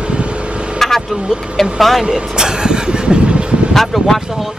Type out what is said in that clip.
I have to look and find it. I have to watch the whole